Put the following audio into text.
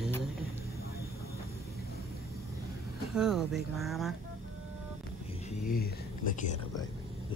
Oh, big mama. Here she is. Look at her, baby.